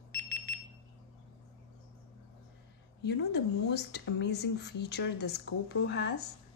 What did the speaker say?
You know the most amazing feature this GoPro has?